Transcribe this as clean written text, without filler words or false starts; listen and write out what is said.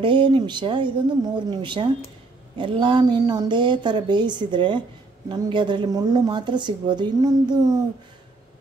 2 ನಿಮಿಷ, ಇದೊಂದು 3 ನಿಮಿಷ. ಎಲ್ಲ ಮೀನು ಒಂದೇ ಥರ ಬೇಯಿಸಿದರೆ ನಮಗೆ ಅದರಲ್ಲಿ ಮುಳ್ಳು ಮಾತ್ರ ಸಿಗ್ಬೋದು. ಇನ್ನೊಂದು.